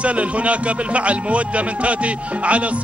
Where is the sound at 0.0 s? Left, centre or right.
Right.